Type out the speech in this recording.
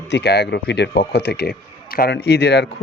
মৃত্তিকা অ্যাগ্রোফিডের পক্ষ থেকে। কারণ ঈদের আর খুব